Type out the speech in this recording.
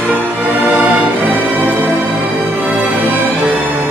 (no speech)